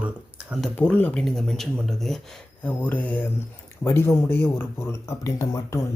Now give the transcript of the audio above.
அந்த பொருள் அப்படின்னு நீங்கள் மென்ஷன் பண்ணுறது ஒரு வடிவமுடைய ஒரு பொருள் அப்படின்ட்டு மட்டும்.